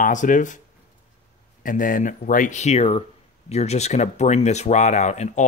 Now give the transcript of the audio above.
Positive, and then right here, you're just going to bring this rod out, and all